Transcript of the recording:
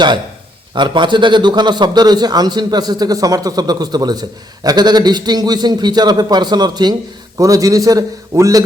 যায়। আর পাঁচের দাগে দুখানা শব্দ রয়েছে, আনসিন প্যাসেজ থেকে সমার্থক শব্দ খুঁজতে বলেছে। একে দাগে distinguishing feature of a person or thing, কোনো জিনিসের উল্লেখ।